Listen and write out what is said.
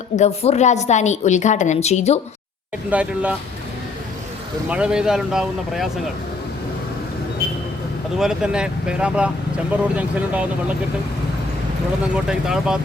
ഗഫൂർ രാജധാനി ഉദ്ഘാടനം ചെയ്തു. ഉണ്ടായിട്ടുള്ള ഒരു മഴ പെയ്താലുണ്ടാകുന്ന പ്രയാസങ്ങൾ, അതുപോലെ തന്നെ പേരാമ്പ്ര ചെമ്പർ റോഡ് ജംഗ്ഷനിലുണ്ടാകുന്ന വെള്ളക്കെട്ട്, തുടർന്ന് അങ്ങോട്ടേക്ക് താഴ്ഭാഗത്ത്.